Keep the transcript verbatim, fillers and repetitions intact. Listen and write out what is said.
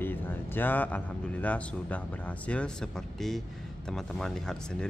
Saja, alhamdulillah sudah berhasil seperti teman-teman lihat sendiri.